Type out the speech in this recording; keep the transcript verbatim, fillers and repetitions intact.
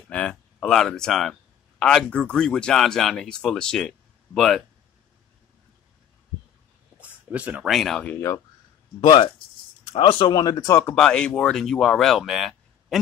Man. A lot of the time. I agree with John John that he's full of shit. But it's finna rain out here, yo. But I also wanted to talk about A-Ward and U R L, man. And